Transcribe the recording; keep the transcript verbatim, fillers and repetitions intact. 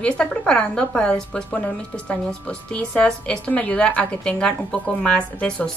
Voy a estar preparando para después poner mis pestañas postizas. Esto me ayuda a que tengan un poco más de sostén.